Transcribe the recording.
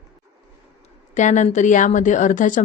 त्यानंतर यामध्ये अर्धा